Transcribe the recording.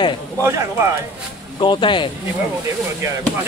500啥500？五块。你无五块，我无食啦，500。